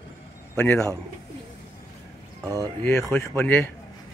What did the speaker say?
पंजे दिखाओ। और ये खुश्क पंजे।